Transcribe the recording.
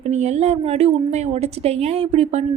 நீ எல்லாரும் முன்னாடி உண்மையை உடைச்சிட்ட, ஏன் இப்படி பண்ண?